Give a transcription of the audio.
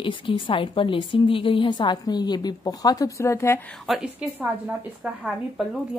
इसकी साइड पर लेसिंग दी गई है साथ में, ये भी बहुत खूबसूरत है। और इसके साथ जनाब इसका हैवी पल्लू दिया।